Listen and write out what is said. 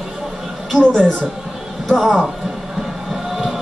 Toulonnaise. Para.